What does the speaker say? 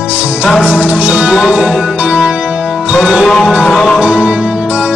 Są tacy, którzy w głowie hodują krowy.